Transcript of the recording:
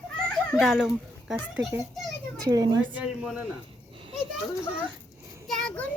ডালম গাছ থেকে ছিঁড়ে নিয়েছি।